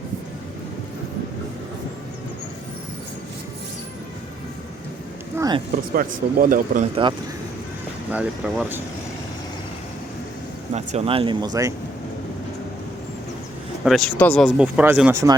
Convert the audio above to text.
Ну, і проспект Свободи, оперний театр. Далі праворуч. Національний музей. До речі, хто з вас був в Празі в Національному